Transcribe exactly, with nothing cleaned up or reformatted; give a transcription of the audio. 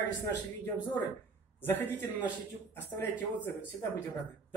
Нравились наши видеообзоры, заходите на наш YouTube, оставляйте отзывы, всегда будем рады.